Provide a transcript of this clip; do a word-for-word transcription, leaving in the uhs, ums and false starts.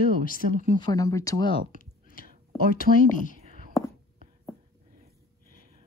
We're still looking for number twelve or twenty.